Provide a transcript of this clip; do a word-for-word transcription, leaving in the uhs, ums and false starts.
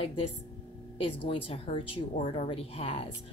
Like this is going to hurt you, or it already has.